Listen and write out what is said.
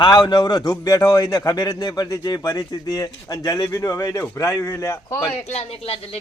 હાવ નવરો ધૂપ બેઠો હોય, એને ખબર જ નહીં પડતી જેવી પરિસ્થિતિ છે. અને જલેબીનું હવે એને ઉભરાયું છે લ્યા. ખો એકલા ને એકલા.